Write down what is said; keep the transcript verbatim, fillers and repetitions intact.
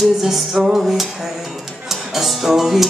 Is a story, hey, a story.